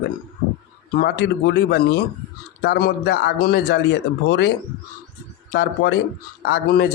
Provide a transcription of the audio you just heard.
মাটির গুলি বানিয়ে তার মধ্যে আগুনে জ্বালিয়ে ভরে তারপরে আগুনে।